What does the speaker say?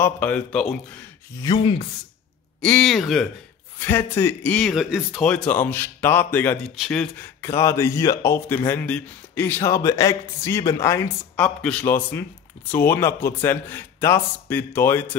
Alter. Und Jungs, Ehre, fette Ehre ist heute am Start, Digga. Die chillt gerade hier auf dem Handy. Ich habe Act 7.1 abgeschlossen zu 100%. Das bedeutet,